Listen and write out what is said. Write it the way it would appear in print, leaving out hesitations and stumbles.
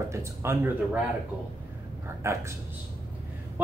That's under the radical are x's.